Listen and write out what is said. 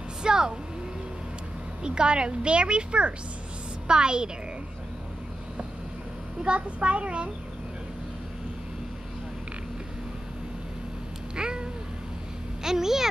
So, we got our very first spider. We got the spider in. And we have